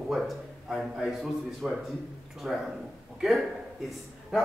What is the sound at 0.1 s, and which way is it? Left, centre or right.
A man's voice, centre.